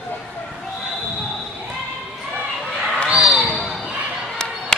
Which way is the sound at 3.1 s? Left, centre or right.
Centre.